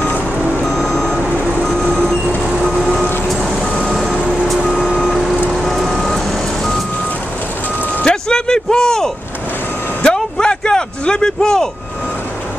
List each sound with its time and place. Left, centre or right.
0.7 s reversing beeps: centre
1.6 s vehicle: centre
2.9 s vehicle: centre
4.1 s vehicle: right
4.7 s vehicle: centre
8.0 s a sound: centre